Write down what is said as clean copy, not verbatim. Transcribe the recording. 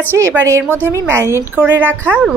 এবার এর মধ্যে আমি ম্যারিনেট করে রাখা।